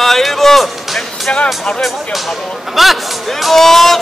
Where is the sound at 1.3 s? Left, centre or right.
Left.